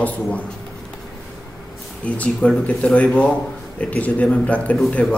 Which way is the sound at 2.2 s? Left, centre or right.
Centre.